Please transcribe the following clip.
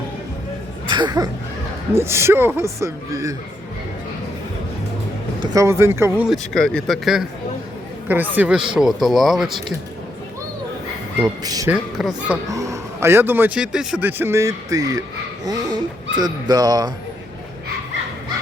Нічого собі. Така вузенька вуличка і таке красиве шо, то лавочки. Вообще краса. А я думаю, чи йти сюди, чи не йти. Це да.